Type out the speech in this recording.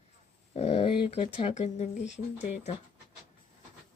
이거 다 긋는 게 힘들다.